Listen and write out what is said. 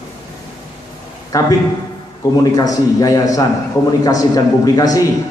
Kabid Komunikasi Yayasan Komunikasi dan Publikasi.